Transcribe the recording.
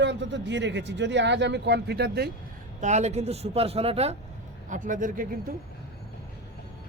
অন্তত দিয়ে রেখেছি। যদি আজ আমি কনফিডর দিই তাহলে কিন্তু সুপার সোনাটা আপনাদেরকে কিন্তু।